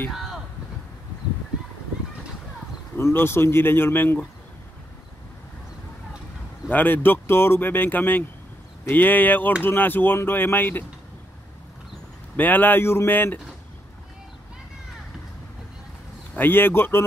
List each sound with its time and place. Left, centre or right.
0.1 s a sound: centre
3.0 s speech: left
6.7 s speech: left
12.4 s speech: left
16.3 s speech: left